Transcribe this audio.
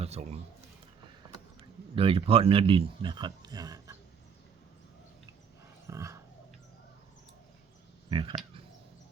ผสม โดยเฉพาะเนื้อดินนะครับ นี่ครับ